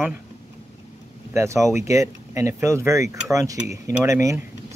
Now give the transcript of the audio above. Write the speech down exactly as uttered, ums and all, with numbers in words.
That's all we get, and it feels very crunchy, you know what I mean?